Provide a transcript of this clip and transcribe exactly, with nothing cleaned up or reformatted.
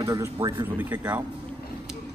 They're just breakers will be kicked out.